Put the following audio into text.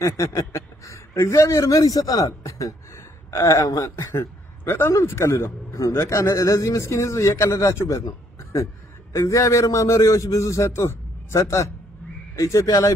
እግዚአብሔር መሪ ይሰጠናል። አይ አማን፣ በጣም ነው የምትቀልደው። በቃ ለዚህ ምስኪን ህዝብ እየቀለዳችሁበት ነው። እግዚአብሔርማ መሪዎች ብዙ ሰጠ ኢትዮጵያ ላይ።